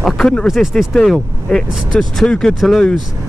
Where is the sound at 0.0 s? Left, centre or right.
Centre.